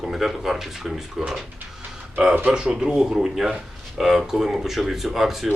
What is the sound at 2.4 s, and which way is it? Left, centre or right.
Speech, centre.